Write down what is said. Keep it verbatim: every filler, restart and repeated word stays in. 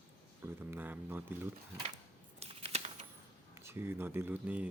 เรือดำน้ำนอติลุสฮะ ชื่อนอติลุสนี่